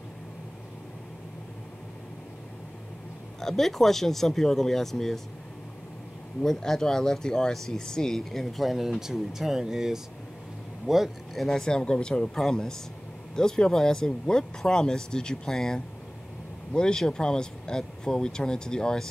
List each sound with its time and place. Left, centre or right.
3.3 s speech: centre
6.4 s speech: centre
11.4 s speech: centre